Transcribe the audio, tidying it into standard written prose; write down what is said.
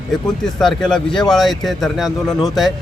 29 तारखेला विजयवाडा येथे धरणे आंदोलन होत आहे.